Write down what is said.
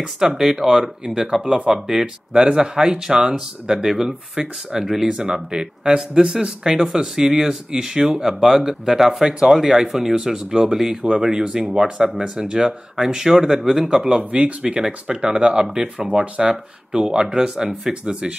Next update or in the couple of updates, there is a high chance that they will fix and release an update. As this is kind of a serious issue, a bug that affects all the iPhone users globally, whoever using WhatsApp Messenger, I'm sure that within a couple of weeks, we can expect another update from WhatsApp to address and fix this issue.